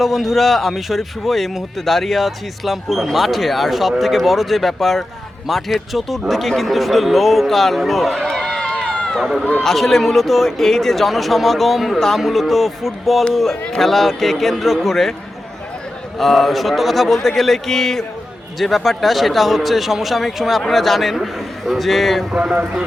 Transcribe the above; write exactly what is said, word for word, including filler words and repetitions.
Hello বন্ধুরা, আমি শরীফ শুভ। এই মুহূর্তে দাঁড়িয়ে আছি ইসলামপুর মাঠে। আর সব থেকে বড় যে ব্যাপার, মাঠের চতুর্দিকে কিন্তু শুধু লোক আর লোক। আসলে মূলত এই যে জনসমাগম, তা মূলত ফুটবল খেলাকে কেন্দ্র করে। আহ, সত্য কথা বলতে গেলে কি যে ব্যাপারটা, সেটা হচ্ছে সমসাময়িক সময় আপনারা জানেন যে।